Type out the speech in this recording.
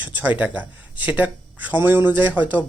6 টাকা। সেটা সময় অনুযায়ী হয়তো।